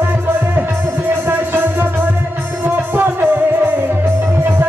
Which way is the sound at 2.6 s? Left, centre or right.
Right.